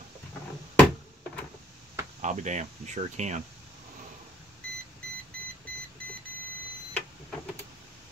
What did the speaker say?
I'll be damned, you sure can.